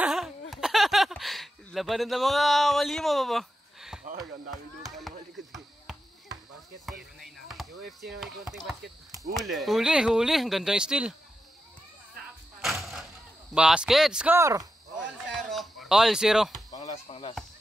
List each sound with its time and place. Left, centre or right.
0.0 s a sound: centre
4.5 s speech: centre
6.9 s speech: centre
13.6 s speech: centre
15.3 s a sound: centre
16.8 s speech: left